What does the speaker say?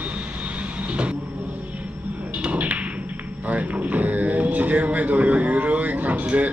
はい、1ゲーム目同様ゆるい感じで。